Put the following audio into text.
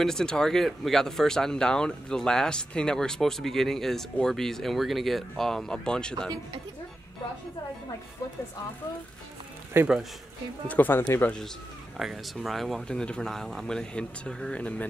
Minutes in Target, we got the first item down. The last thing that we're supposed to be getting is Orbeez, and we're gonna get a bunch of them. I think there are brushes that I can like flick this off of. Paintbrush. Paintbrush? Let's go find the paintbrushes. All right guys, so Mariah walked in a different aisle. I'm gonna hint to her in a minute.